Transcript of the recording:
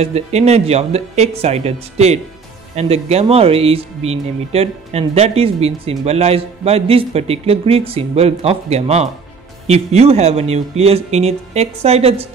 As the energy of the excited state, and the gamma ray is being emitted, and that is being symbolized by this particular Greek symbol of gamma. If you have a nucleus in its excited